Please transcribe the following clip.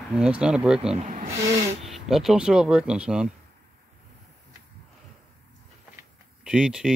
No, that's not a Bricklin. That don't spell Bricklin, son. GT.